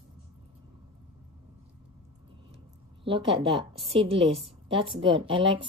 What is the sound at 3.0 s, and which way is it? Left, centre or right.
A woman's voice, centre.